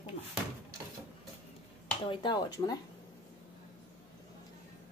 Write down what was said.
Então aí tá ótimo, né?